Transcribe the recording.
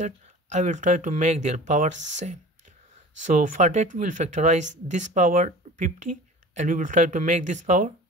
I will try to make their power same. So for that we will factorize this power 50 and we will try to make this power.